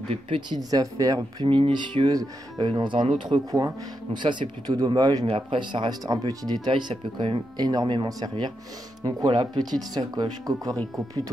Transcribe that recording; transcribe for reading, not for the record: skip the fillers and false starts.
Des petites affaires plus minutieuses dans un autre coin. Donc ça c'est plutôt dommage, mais après ça reste un petit détail, ça peut quand même énormément servir. Donc voilà, petite sacoche Cocorico plutôt.